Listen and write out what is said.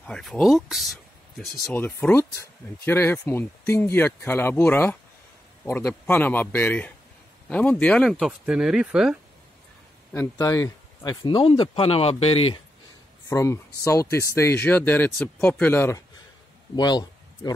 Hi folks, this is all the fruit, and here I have Muntingia calabura, or the Panama berry. I'm on the island of Tenerife, and I've known the Panama berry from Southeast Asia. There it's a popular, well,